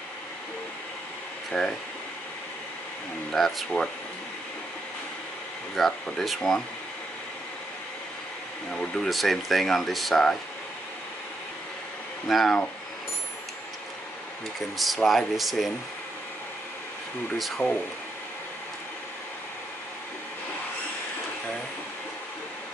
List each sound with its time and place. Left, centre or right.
1.5 s speech: centre
3.3 s speech: centre
5.8 s speech: centre
8.7 s speech: centre
9.1 s speech: centre
12.3 s speech: centre
15.0 s speech: centre
17.6 s speech: left